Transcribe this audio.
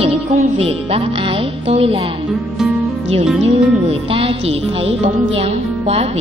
Những công việc bác ái tôi làm, dường như người ta chỉ thấy bóng dáng quá.